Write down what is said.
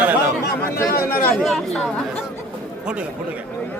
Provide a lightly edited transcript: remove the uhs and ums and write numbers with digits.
मामांना लागणार आहे. फोटो घ्या, फोटो घ्या.